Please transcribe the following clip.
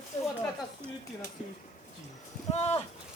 Вот это суеты на суете.